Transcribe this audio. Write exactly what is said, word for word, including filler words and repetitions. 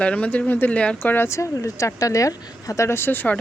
মধ্যে মধ্যে লেয়ার করা আছে, চারটা লেয়ার। হাতাটা হচ্ছে শর্ট।